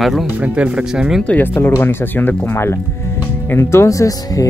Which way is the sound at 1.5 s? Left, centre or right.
Left.